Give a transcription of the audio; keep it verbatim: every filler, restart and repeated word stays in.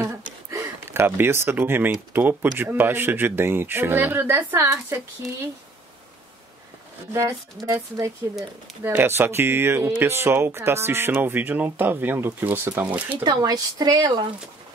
Cabeça do He-Man, topo de pasta lembro, de dente. né? Eu lembro dessa arte aqui. Dessa, dessa daqui. Dela. É, só que o pessoal que tá assistindo ao vídeo não tá vendo o que você tá mostrando. Então, a estrela.